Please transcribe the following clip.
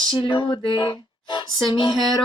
Люди, самі герої.